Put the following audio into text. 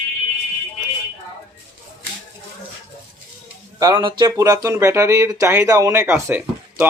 কারণ হচ্ছে পুরাতন ব্যাটারির চাহিদা অনেক আছে। তো।